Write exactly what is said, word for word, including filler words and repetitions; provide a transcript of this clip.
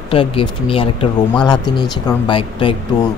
একটা গিফট নিয়ে আর একটা রুমাল হাতে নিয়েছে, কারণ বাইকটা একটু।